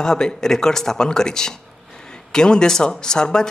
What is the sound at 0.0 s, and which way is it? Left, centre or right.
A man's voice, centre.